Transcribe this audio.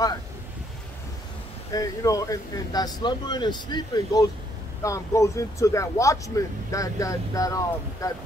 Right. And you know, and that slumbering and sleeping goes into that watchman, that.